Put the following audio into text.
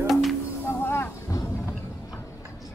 老回来。